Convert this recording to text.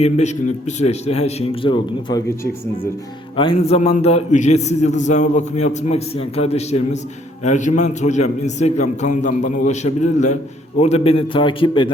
25 günlük bir süreçte her şeyin güzel olduğunu fark edeceksinizdir. Aynı zamanda ücretsiz yıldızname bakımı yaptırmak isteyen kardeşlerimiz Ercüment Hocam Instagram kanalından bana ulaşabilirler. Orada beni takip eden